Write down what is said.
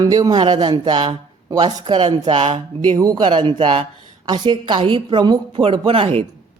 नामदेव महाराजांचा, वास्करांचा, देहूकरांचा असे काही प्रमुख फड पण आहेत.